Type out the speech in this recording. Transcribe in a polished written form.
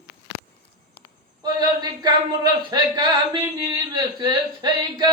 ওই কামরসে কামিনীর বেশে সেই।